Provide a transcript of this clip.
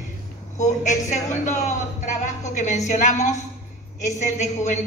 El segundo trabajo que mencionamos es el de Juventud.